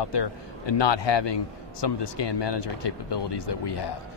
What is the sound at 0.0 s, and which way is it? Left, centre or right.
Speech, left.